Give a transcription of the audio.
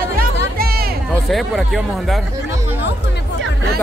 No sé, por aquí vamos a andar. No conozco, me puedo perder.